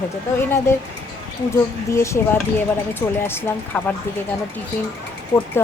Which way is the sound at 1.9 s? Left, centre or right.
Centre.